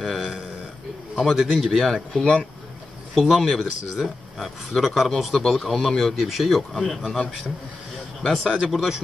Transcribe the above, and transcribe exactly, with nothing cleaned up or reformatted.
Ee, ama dediğim gibi yani kullan kullanmayabilirsiniz de. Yani florokarbonsuz da balık alınamıyor diye bir şey yok. Anlatmıştım. Ben sadece burada şunu